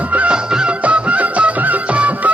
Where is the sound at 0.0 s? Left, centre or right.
Right.